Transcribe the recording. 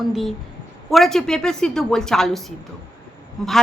করেছে পেঁপে সিদ্ধ, বলছে আলু সিদ্ধ।